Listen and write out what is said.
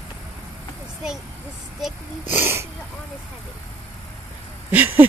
This thing, the stick we planted it on is heavy.